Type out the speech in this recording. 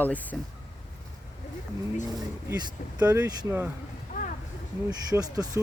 Ну, історично, ну, що стосується.